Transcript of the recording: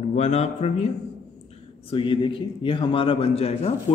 One arc from here. So ये देखिए, ये हमारा बन जाएगा।